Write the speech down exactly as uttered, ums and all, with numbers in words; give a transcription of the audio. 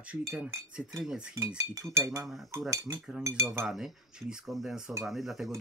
Czyli ten cytryniec chiński. Tutaj mamy akurat mikronizowany, czyli skondensowany, dlatego